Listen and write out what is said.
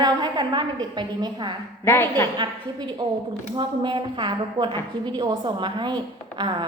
เราให้การบ้านเด็กๆไปดีไหมคะ ได้ค่ะ ให้เด็กๆอัดคลิปวิดีโอคุณพ่อคุณแม่นะคะรบกวนอัดคลิปวิดีโอส่งมาให้